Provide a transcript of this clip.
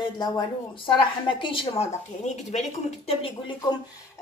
لا والو، صراحة ما كاينش المذاق. يعني يكذب عليكم الكذاب اللي يقول لكم.